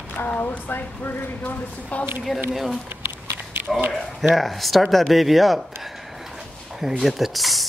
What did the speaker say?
Looks like we're going to be going to Sioux Falls to get a new. Oh yeah. Yeah, start that baby up. And get the